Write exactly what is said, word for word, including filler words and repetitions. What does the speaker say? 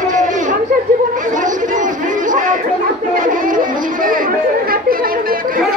সংসার জীবন। হাত থেকে আমরা মুক্ত।